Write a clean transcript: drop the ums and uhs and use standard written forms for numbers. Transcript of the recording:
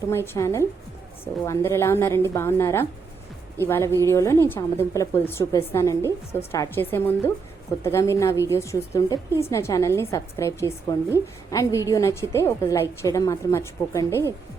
To my channel. So అందరు ఎలా ఉన్నారండి? బాగున్నారా? ఇవాళ వీడియోలో నేను చామదుంపల పులుసు చూపిస్తానండి. సో స్టార్ట్ చేసే ముందు కొత్తగా మీరు నా వీడియోస్ చూస్తుంటే ప్లీజ్ నా ఛానల్ని సబ్స్క్రైబ్ చేసుకోండి. అండ్ వీడియో నచ్చితే ఒక లైక్ చేయడం మాత్రం మర్చిపోకండి.